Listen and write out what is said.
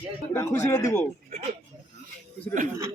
খুচরো দিব, খুচরো দিব।